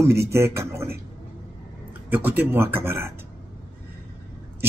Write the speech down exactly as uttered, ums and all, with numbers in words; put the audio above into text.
Militaires camerounais. Écoutez-moi, camarades.